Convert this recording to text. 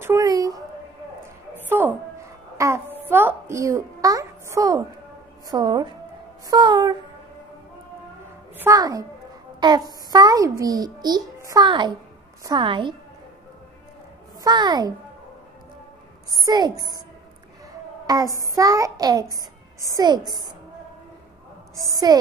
3, 4. F O U R 4, 4, 4. 5. F I V E 5, 5, 5. 6. S I X 6, 6.